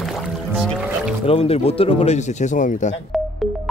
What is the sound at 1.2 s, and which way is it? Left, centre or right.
Speech, left.